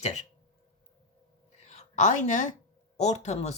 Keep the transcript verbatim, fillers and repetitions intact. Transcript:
Aynı ortamı.